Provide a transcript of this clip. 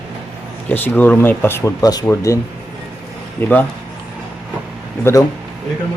Kaya siguro may password password din. Di ba? Di ba dong?